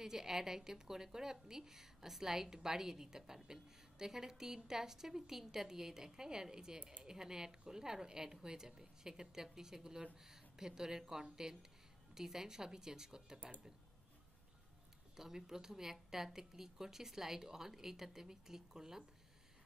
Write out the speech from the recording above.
এই যে add item করে করে আপনি স্লাইড বাড়িয়ে নিতে পারবেন। তো এখানে তিনটা আসছে, আমি তিনটা দিয়েই দেখাই। আর এই যে এখানে অ্যাড করলে আরও অ্যাড হয়ে যাবে, সেক্ষেত্রে আপনি সেগুলোর ভেতরের কন্টেন্ট, ডিজাইন সবই চেঞ্জ করতে পারবেন। তো আমি প্রথমে একটাতে ক্লিক করছি, স্লাইড অন, এইটাতে আমি ক্লিক করলাম।